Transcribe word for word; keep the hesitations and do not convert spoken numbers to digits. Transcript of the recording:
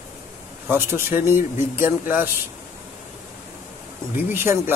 ষষ্ঠ শ্রেণীর বিজ্ঞান class revision class.